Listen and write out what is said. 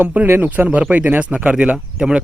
कंपनीने नुकसान भरपाई देण्यास नकार दिला. त्यामुळे.